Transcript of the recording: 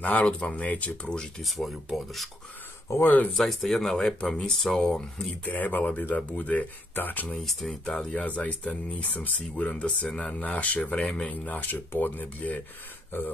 Narod vam neće pružiti svoju podršku. Ovo je zaista jedna lepa misao i trebala bi da bude tačna, istinita, ali ja zaista nisam siguran da se na naše vreme i naše podneblje.